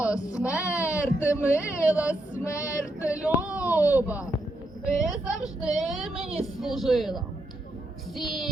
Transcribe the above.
Смерти мила, смерти люба, ти завжди мені служила. Всі.